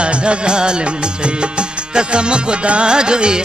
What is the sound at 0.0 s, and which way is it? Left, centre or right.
Music, right.